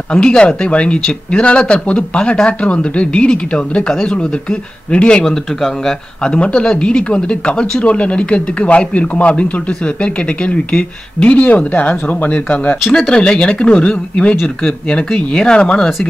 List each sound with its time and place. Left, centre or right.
0.1 s speech: centre
5.2 s speech: centre
6.2 s speech: left
12.9 s speech: centre